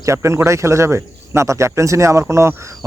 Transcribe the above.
Captain কোটাই খেলা যাবে না। তার ক্যাপ্টেন্সি নিয়ে আমার কোনো